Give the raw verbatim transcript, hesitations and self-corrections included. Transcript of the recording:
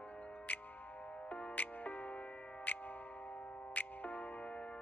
(no speech)